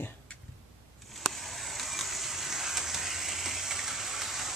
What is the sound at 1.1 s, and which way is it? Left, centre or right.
Vehicle, centre.